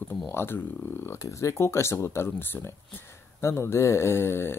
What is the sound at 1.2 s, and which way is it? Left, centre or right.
Speech, left.